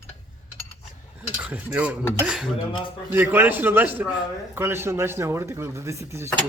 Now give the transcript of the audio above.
Коля у нас Ні, Коля ще начне говорити, коли буде 10 тисяч.